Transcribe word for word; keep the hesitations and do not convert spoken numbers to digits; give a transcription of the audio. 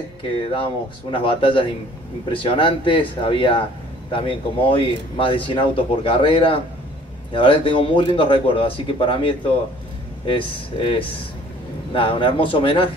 Que dábamos unas batallas impresionantes, había también como hoy más de cien autos por carrera. La verdad que tengo muy lindos recuerdos, así que para mí esto es, es nada, un hermoso homenaje.